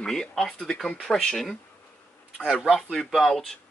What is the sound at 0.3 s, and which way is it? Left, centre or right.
Speech, centre.